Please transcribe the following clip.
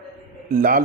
लाल।